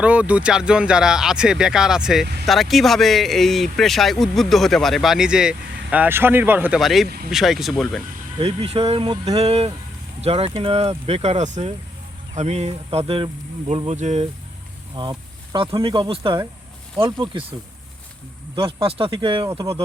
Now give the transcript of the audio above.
আরও দু চারজন যারা আছে বেকার আছে, তারা কিভাবে এই পেশায় উদ্বুদ্ধ হতে পারে বা নিজে স্বনির্ভর হতে পারে, এই বিষয়ে কিছু বলবেন। এই বিষয়ের মধ্যে যারা কিনা বেকার আছে, আমি তাদের বলবো যে প্রাথমিক অবস্থায় অল্প কিছু 10-5টা থেকে অথবা।